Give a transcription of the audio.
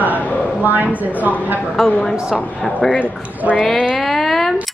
Limes and salt and pepper. Oh, lime, salt, and pepper. The crab.